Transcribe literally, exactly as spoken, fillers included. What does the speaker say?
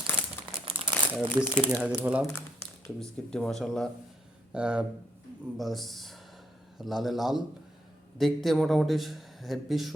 Biscuit নিয়ে হাজির হলাম। তো বিস্কিটটি মাশাআল্লাহ বাস লালে লাল, দেখতে মোটামুটি হেভি।